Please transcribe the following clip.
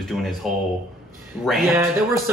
Doing his whole rant. Yeah, there were some.